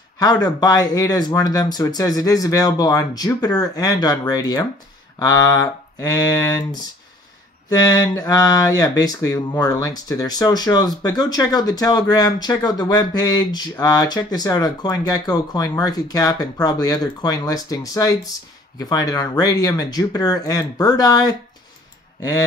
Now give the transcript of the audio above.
How to buy ADA is one of them. So it says it is available on Jupiter and on Raydium. And then, yeah, basically more links to their socials. But go check out the Telegram, check out the webpage, check this out on CoinGecko, CoinMarketCap, and probably other coin listing sites. You can find it on Raydium and Jupiter and Birdeye. And